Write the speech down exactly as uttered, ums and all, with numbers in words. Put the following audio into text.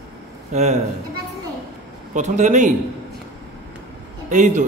হ্যাঁ, প্রথম থেকে নেই, এই তো।